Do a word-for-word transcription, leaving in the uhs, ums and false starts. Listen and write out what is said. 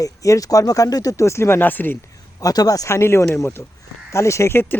এর কর্মকাণ্ডই তো তসলিমা নাসরিন অথবা সানি লিওনের মতো। তাহলে সেক্ষেত্রে।